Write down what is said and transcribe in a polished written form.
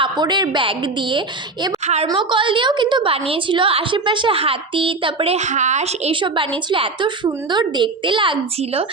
কাপড়ের ব্যাগ দিয়ে এবং থার্মোকল দিয়েও কিন্তু বানিয়েছিল। আশেপাশে হাতি, তারপরে হাঁস এইসব বানিয়েছিল, এত সুন্দর দেখতে লাগছিল।